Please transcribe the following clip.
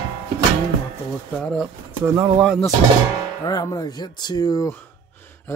I'll have to look that up. So not a lot in this one. All right, I'm gonna get to.